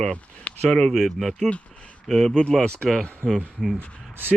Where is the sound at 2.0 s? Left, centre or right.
Centre.